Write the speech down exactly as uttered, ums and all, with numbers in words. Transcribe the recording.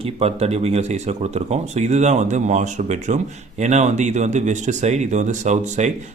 பத்து அடி அப்படிங்கிற சைஸில் கொடுத்துருக்கோம். ஸோ இதுதான் வந்து மாஸ்டர் பெட்ரூம். ஏன்னா வந்து இது வந்து வெஸ்ட் சைடு, இது வந்து சவுத் சைடு.